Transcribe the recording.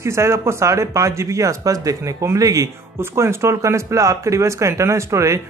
की साइज आपको 5.5 GB के आसपास देखने को मिलेगी। उसको इंस्टॉल करने से पहले आपके डिवाइस का इंटरनल स्टोरेज।